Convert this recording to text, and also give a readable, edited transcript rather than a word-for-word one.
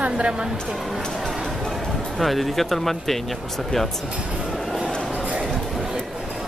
Andrea Mantegna. No, è dedicata al Mantegna questa piazza.